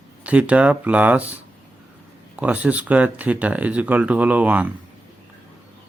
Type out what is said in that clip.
Theta plus cos square theta is equal to হলো 1।